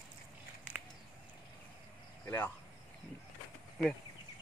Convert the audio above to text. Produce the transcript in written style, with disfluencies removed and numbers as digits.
Leo. Leo.